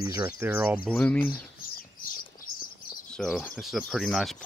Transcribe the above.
These right there all blooming. So this is a pretty nice